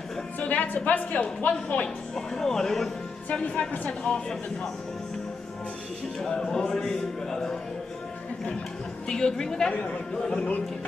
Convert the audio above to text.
So that's a buzzkill, 1 point. Oh, come on, it was 75% off from the top. Do you agree with that?